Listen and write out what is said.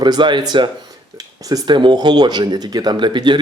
Врізається в систему охолодження, тільки там для підігріву.